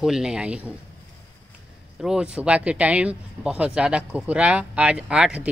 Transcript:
खोलने आई हूँ। रोज़ सुबह के टाइम बहुत ज़्यादा कोहरा, आज 8 दिन।